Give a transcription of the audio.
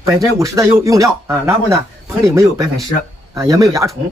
50%的用料啊，然后呢，棚里没有白粉虱啊，也没有蚜虫。